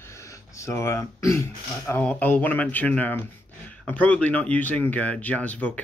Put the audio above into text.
So I'll want to mention I'm probably not using JazzVocal